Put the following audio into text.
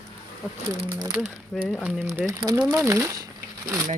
Atıyorum bunları da ve annem de. Anne onlar neymiş? Ben.